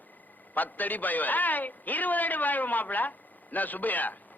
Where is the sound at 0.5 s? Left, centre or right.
Left.